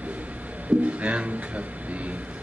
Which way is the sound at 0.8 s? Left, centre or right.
Right.